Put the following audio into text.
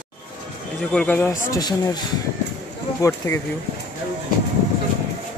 এই যে কলকাতা স্টেশনের উপর থেকে ভিউ।